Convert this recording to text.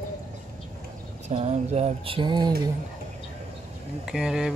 Times are changing. Look at every.